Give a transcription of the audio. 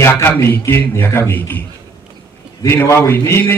Mĩaka mĩingĩ, mĩaka mĩingĩ thĩinĩ wa wĩini-inĩ.